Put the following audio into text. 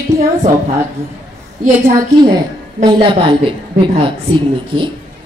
बेटियां सौभाग्य, ये झांकी है महिला बाल विभाग सिवनी की।